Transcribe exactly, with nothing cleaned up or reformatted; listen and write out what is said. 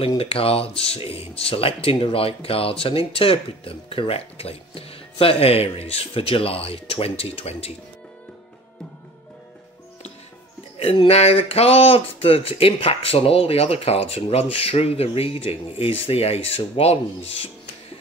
The cards, in selecting the right cards and interpret them correctly for Aries for July twenty twenty. Now, the card that impacts on all the other cards and runs through the reading is the Ace of Wands.